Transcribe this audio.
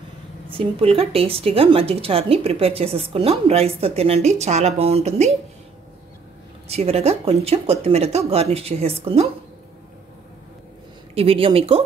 సింపుల్గా టేస్టీగా మజ్జిగ చారుని ప్రిపేర్ చేసేసుకున్నాం. రైస్తో తినండి, చాలా బాగుంటుంది. చివరగా కొంచెం కొత్తిమీరతో గార్నిష్ చేసేసుకుందాం. ఈ వీడియో మీకు